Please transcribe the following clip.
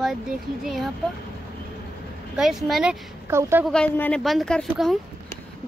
देख लीजिए यहाँ पर गाइस मैंने कबूतर को गाइस मैंने बंद कर चुका हूँ।